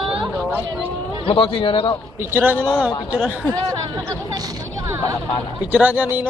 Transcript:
Ano to sino na to? Picturean nyo na, picturean. Picturean niya, Nino.